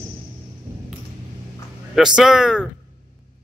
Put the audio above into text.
Yes, sir.